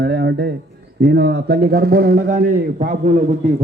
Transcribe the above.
ఏమంటే నేను ఆ తల్లి గర్భంలో ఉండగానే పాపంలో పుట్టి.